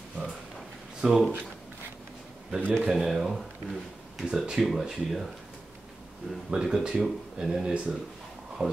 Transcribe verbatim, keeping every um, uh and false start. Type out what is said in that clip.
Uh, so the ear canal Mm. is a tube actually, yeah? Mm. Vertical tube, and then there's a